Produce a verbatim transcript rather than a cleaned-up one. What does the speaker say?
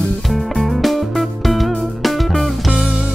(no speech)